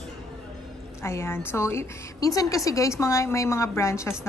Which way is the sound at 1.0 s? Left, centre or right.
Centre.